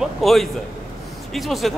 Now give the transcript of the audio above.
Coisa. E se você tá